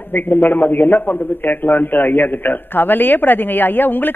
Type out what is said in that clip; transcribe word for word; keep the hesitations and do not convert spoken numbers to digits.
Madam, அதுக்கு என்ன பண்றது கேட்கலான்ட்டு ஐயா கிட்ட. கவலையே படாதீங்க ஐயா. ஐயா உங்களுக்கு.